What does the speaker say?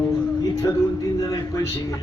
इथं दोन तीन जण पैसे गेले.